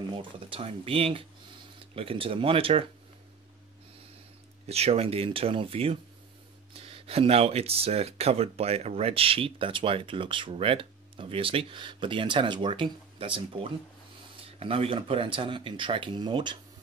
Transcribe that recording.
Mode for the time being. Look into the monitor. It's showing the internal view. And now it's covered by a red sheet. That's why it looks red, obviously. But the antenna is working. That's important. And now we're going to put antenna in tracking mode.